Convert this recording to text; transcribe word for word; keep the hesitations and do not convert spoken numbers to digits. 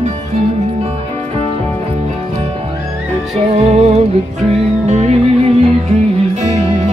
It's all the dream we dream.